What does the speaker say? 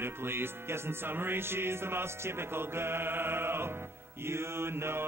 To please. Yes, in summary, she's the most typical girl you know.